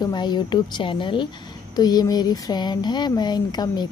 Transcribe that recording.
To my YouTube channel. तो ये मेरी फ्रेंड है, मैं इनका।